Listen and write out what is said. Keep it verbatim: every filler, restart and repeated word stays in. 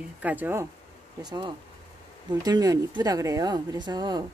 가죠. 그래서 물들면 이쁘다 그래요. 그래서.